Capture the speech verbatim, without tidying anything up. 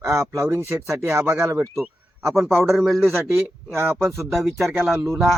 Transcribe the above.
Flowering सेटसाठी हा बघायला भेटतो. आपण पावडर मिल्ड्यूसाठी आपण सुद्धा विचार केला लुना.